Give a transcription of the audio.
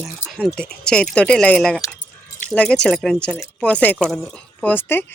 అంతే, చేతితోటి ఇలాగే చిలకరించాలి, పోసేయకూడదు. పోస్తే.